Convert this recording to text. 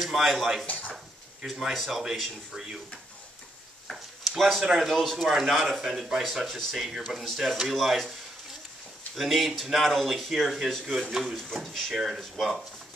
My life. Here's my salvation for you. Blessed are those who are not offended by such a Savior, but instead realize the need to not only hear his good news, but to share it as well.